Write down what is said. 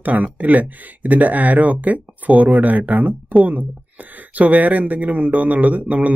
ആണ്, ഇല്ലേ? ഇതിന്റെ ആരോ ഒക്കെ ഫോർവേഡ് ആയിട്ടാണ് പോകുന്നത്. സോ വേറെ എന്തെങ്കിലും ഉണ്ടോ എന്നുള്ളത് നമ്മൾ